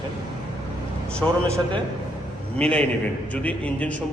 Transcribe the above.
শোরুমের সাথে মিলাই নেবেন যদি ইঞ্জিন।